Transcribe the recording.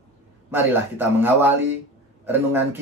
Marilah kita mengawali renungan